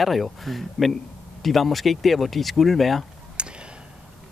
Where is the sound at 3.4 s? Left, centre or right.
Right.